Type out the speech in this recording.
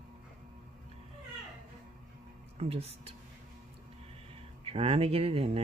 I'm just trying to get it in there.